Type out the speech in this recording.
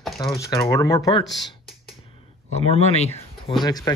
I just gotta order more parts. A lot more money. Wasn't expecting.